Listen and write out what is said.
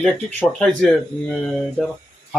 Electric short খাইছে, এটার।